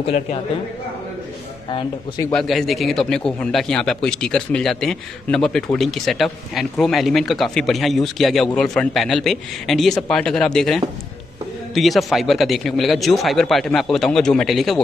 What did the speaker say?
Colour के आते हैं। एंड उसी के बाद गाइस देखेंगे तो अपने को होंडा के यहाँ पे आपको स्टिकर्स मिल जाते हैं, number plate holding की setup and Chrome element का काफ़ी बढ़िया यूज़ किया गया overall front panel पे। एंड ये सब पार्ट अगर आप देख रहे हैं तो ये सब फाइबर का देखने को मिलेगा। जो फाइबर पार्ट है मैं आपको बताऊंगा, जो मेटेलिक है वो।